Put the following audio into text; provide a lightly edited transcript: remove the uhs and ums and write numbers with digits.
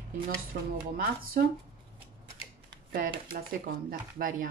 Il nostro nuovo mazzo per la seconda variante.